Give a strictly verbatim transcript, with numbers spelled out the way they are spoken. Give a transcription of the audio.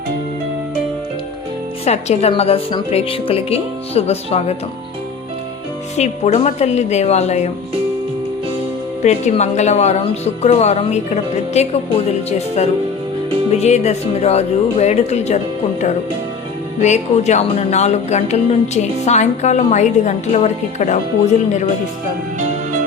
సత్యధర్మ దర్శనం ప్రేక్షకులకి శుభస్వాగతం. శ్రీ పుడమతల్లి దేవాలయం. ప్రతి మంగళవారం, శుక్రవారం ఇక్కడ ప్రత్యేక పూజలు చేస్తారు. విజయదశమి రోజు వేడుకలు జరుపుకుంటారు. వేకువజామున నాలుగు గంటల నుంచి సాయంకాలం ఐదు గంటల వరకు ఇక్కడ పూజలు నిర్వహిస్తారు.